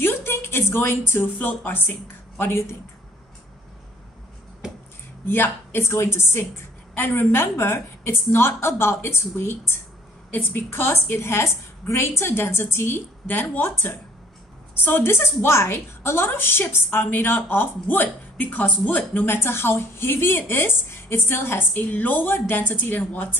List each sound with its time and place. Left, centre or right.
0.0 s speech: left
1.5 s a woman's voice: left
5.2 s a woman's voice: left